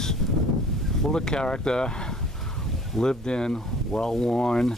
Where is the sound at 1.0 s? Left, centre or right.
Centre.